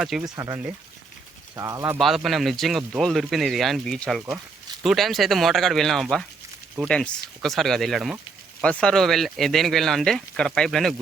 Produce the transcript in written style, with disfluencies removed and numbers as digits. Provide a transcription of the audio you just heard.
చూపిస్తాను రండి. చాలా బాధపడినాం నిజంగా, దోలు దొరికింది ఇది. కానీ బీచ్ వాళ్ళకు 2 టైమ్స్ అయితే మోటార్ కాడ వెళ్ళినామబ్బా. 2 టైమ్స్, ఒకసారి కాదు వెళ్ళడము. ఫస్ట్ సార్ దేనికి వెళ్ళినా అంటే ఇక్కడ పైప్ లైన్.